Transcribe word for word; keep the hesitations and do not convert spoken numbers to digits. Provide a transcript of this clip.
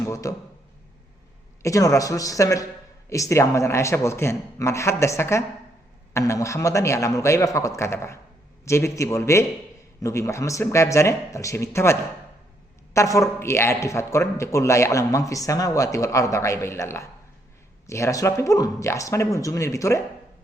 সম্ভবত। এই জন্য রাসুল ইসলামের স্ত্রী আম্মাজান আয়েশা বলতেন, মান হাদ্দাসাকা আন্না মুহাম্মাদান ইয়ালামুল গায়বা ফাকাদ কাযাবা, যে ব্যক্তি বলবে নবী মুহাম্মদ সাল্লাম গায়েব জানে তাহলে সে মিথ্যাবাদী। তারপর এই আয়াতটি ফাত করেন যে কুল্লা ইয়ালামু মান ফিস সামাওয়াতি ওয়াল আরদা গায়বা ইল্লাল্লাহ, যে হে রাসূল আপনি বলুন যে আসমান এবং জমিনের ভিতরে।